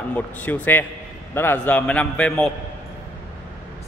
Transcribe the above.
Một siêu xe, đó là R15 V1.